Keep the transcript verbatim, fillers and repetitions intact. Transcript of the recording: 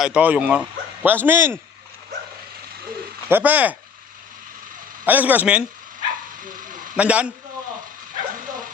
Ito yung... Uh, Kuya Yasmin! Pepe! Ayan si Kuya Yasmin? Nandyan?